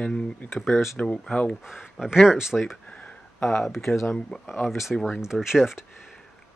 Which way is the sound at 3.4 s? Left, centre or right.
Centre.